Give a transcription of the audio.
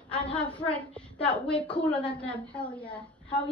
And her friend that we're cooler than them. Hell yeah. Hell.